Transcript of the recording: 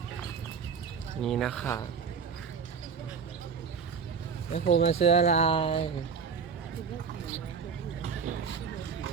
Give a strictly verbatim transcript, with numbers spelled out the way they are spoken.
นี่นะคะ แม่ครูมาซื้ออะไร?